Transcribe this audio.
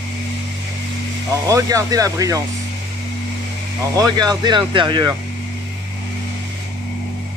Regardez la brillance. Regardez l'intérieur.